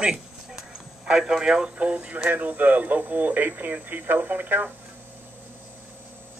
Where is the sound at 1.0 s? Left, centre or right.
Centre.